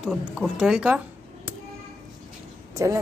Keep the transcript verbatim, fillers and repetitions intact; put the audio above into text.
तो कॉकटेल का। चलें।